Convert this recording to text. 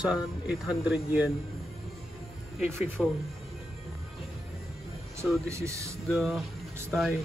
800 yen. Epiphone. So this is the style.